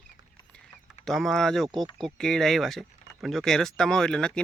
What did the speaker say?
તો આમાં જો કોક કોક કેળા આવ્યા છે, પણ જો કંઈ રસ્તામાં હોય એટલે નક્કી.